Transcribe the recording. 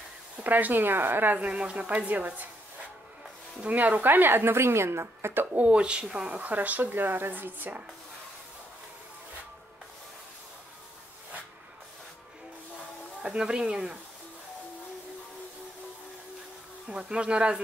Упражнения разные можно поделать двумя руками одновременно. Это очень хорошо для развития. Одновременно. Вот, можно разные.